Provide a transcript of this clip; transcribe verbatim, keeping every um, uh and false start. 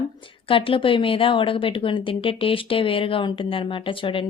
కట్ల పొయ్యి మీద ఉడకబెట్టుకొని తింటే టేస్టే వేరుగా ఉంటుందన్నమాట. చూడండి.